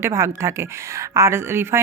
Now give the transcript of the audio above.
ভাগ থাকে। আর রিফাইন।